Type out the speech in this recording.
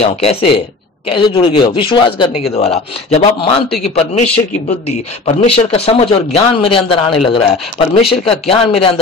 हूं। कैसे कैसे जुड़ गए हो? विश्वास करने के द्वारा। जब आप मानते हो कि परमेश्वर की बुद्धि, परमेश्वर का समझ और ज्ञान मेरे अंदर आने लग रहा है, परमेश्वर का ज्ञान मेरे अंदर।